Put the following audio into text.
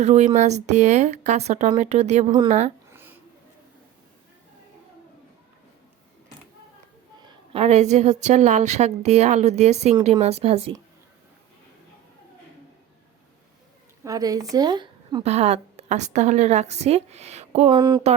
রুই মাছ দিয়ে কাঁচা টমেটো দিয়ে ভুনা। আর এই যে হচ্ছে লাল শাক দিয়ে আলু দিয়ে চিংড়ি মাছ ভাজি। আর এই যে ভাত। আজ তাহলে রাখছি। কোন।